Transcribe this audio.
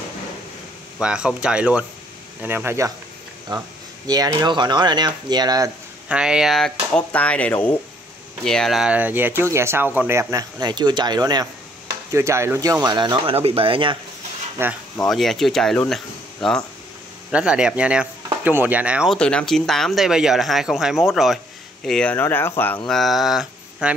Và không chày luôn. Anh em thấy chưa? Đó. Dè thì thôi khỏi nói rồi anh em, dè là hai ốp tay đầy đủ. Dè là dè trước dè sau còn đẹp nè, cái này chưa chày luôn em. Chưa chày luôn chứ không phải là nó mà nó bị bể nha. Nè, mỏ dè chưa chày luôn nè. Đó. Rất là đẹp nha anh em. Chung một dàn áo từ năm 98 tới bây giờ là 2021 rồi. Thì nó đã khoảng